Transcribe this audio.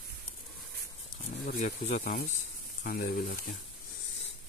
Qani birga kuzatamiz, qanday bo'lar ekan.